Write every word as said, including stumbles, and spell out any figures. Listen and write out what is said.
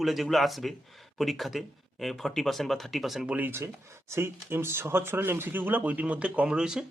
যেগুলো আসবে পরীক্ষাতে ফর্টি পার্সেন্ট বা থার্টি পার্সেন্ট বলেইছে, সেই এম সহজ সরল এমসিকিউগুলো বইটির মধ্যে কম রয়েছে।